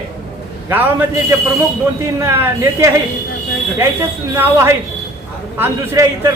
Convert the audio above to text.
गावामधले जे प्रमुख 2-3 नेते आहेत त्याचेच नाव आहेत आणि दुसऱ्या इतर.